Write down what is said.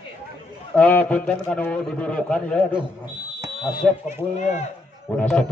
Punten kanu dudurukan ya, aduh. Asep kebul ya. Asep.